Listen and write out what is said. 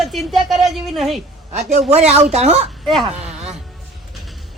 ચિંતા કર્યા જેવી નહીં. હા, તે ઉભો રે, આવું તાણ હો. એ હા. હા.